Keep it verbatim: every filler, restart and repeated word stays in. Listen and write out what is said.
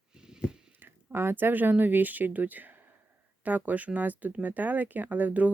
А це вже новіші йдуть. Також у нас тут метелики, але в другому.